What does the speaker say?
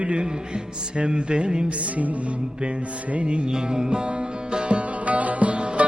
Gülüm, sen benimsin, ben seninim.